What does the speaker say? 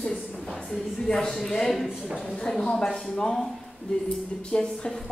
C'est le début des HLM, un très grand bâtiment, des pièces très froides.